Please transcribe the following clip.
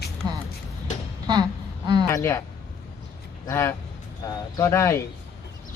ค่ะ ค่ะ เนี่ย นะฮะ ก็ได้